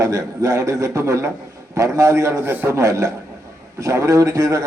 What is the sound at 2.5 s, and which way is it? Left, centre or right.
Speech, right.